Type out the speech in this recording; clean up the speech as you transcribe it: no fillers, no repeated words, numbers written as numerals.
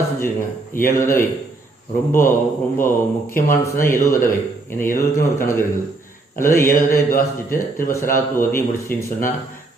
செஞ்சுக்கோங்க 7 தடவை. ரொம்ப ரொம்ப முக்கியமான சொன்னால் 70 தடவை. ஏன்னா 70க்குன்னு ஒரு கணக்கு இருக்குது. அல்லது 7 தடவை துவா செஞ்சுட்டு திரும்ப ஸலாத்து ஓதி முடிச்சிட்டின்னு சொன்னால்.